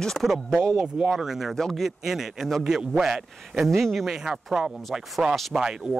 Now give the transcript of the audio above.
Just put a bowl of water in there, they'll get in it and they'll get wet, and then you may have problems like frostbite